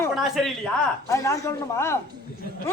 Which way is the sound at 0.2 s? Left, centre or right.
Centre.